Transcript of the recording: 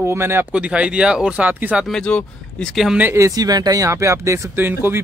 वो मैंने आपको दिखाई दिया। और साथ ही साथ में जो इसके हमने एसी वेंट है यहाँ पे आप देख सकते हो, इनको भी।